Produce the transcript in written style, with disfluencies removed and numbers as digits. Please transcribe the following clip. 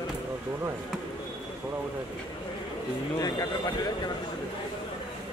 दोनों है, थोड़ा उधर। तीनों।